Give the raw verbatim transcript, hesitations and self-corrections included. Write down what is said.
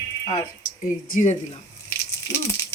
আর এই জিরে দিলাম। হুম।